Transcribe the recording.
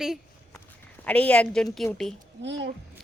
আর এই একজন কিউটি।